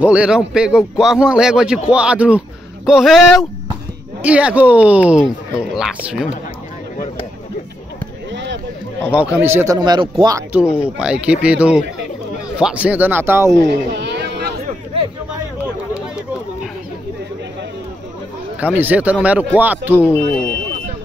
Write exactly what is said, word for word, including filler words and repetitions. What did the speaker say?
Goleirão pegou quase uma légua de quadro. Correu e é gol. Golaço, viu? Oval, camiseta número quatro para a equipe do Fazenda Natal. Camiseta número quatro.